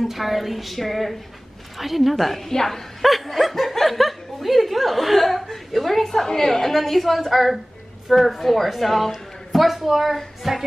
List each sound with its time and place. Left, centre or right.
0.0 s speech: centre
2.5 s a woman's voice: centre
3.0 s speech: centre